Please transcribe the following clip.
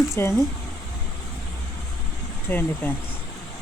చూడండి చూడండి ఫ్రెండ్స్.